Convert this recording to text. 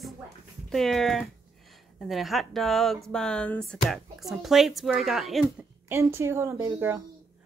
There. And then a hot dogs, buns. I got some plates where I got into. Hold on, baby girl.